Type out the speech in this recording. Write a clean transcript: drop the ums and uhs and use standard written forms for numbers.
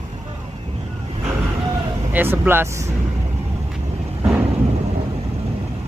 E11.